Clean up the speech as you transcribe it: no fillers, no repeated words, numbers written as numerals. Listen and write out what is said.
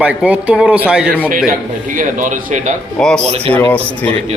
ভাই, কত বড় সাইজের মধ্যে। ভাই, ঠিক আছে, নরের সে ডাক। অস্থির অস্থির।